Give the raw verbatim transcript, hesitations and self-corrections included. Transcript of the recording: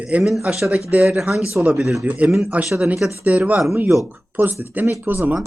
M'in aşağıdaki değeri hangisi olabilir diyor. M'in aşağıda negatif değeri var mı? Yok. Pozitif. Demek ki o zaman